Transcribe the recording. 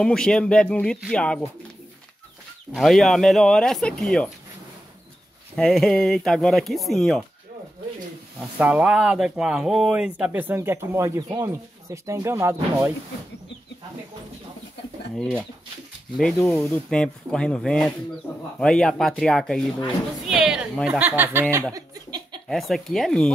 Como cheiro, bebe 1 litro de água. Aí, ó, a melhor hora é essa aqui, ó. Eita, agora aqui sim, ó. Uma salada com arroz. Tá pensando que aqui morre de fome? Vocês estão enganados com nós. Aí, ó. No meio do tempo, correndo vento. Olha aí a patriarca aí do... Mãe da fazenda. Essa aqui é minha.